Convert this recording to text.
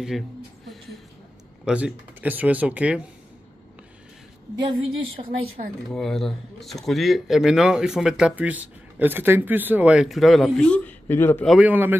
Vas-y, SOS, ok. Bienvenue sur l'iPhone. Voilà. Ce qu'on dit. Et maintenant, il faut mettre la puce. Est-ce que tu as une puce? Ouais, tu l'as la puce. Et la puce. Ah oui, on la met.